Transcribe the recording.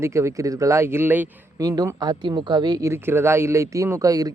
வைக்கிறீர்களா, இல்லை மீண்டும் அதிமுகவே இருக்கிறதா, இல்லை திமுக.